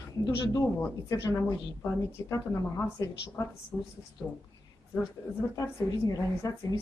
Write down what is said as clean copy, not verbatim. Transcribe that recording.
Дуже довго, і це вже на моїй пам'яті, тато намагався відшукати свою сестру. Звертався у різні організації.